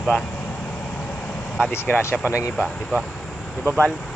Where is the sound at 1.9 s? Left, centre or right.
Left.